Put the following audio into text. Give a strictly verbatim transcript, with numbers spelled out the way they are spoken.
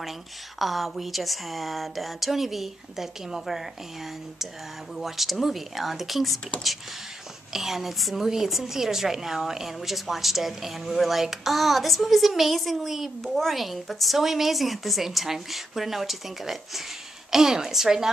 Morning. Uh, we just had uh, Tony V that came over, and uh, we watched a movie, uh, The King's Speech. And it's a movie, it's in theaters right now, and we just watched it, and we were like, oh, this movie is amazingly boring, but so amazing at the same time. We don't know what to think of it. Anyways, right now.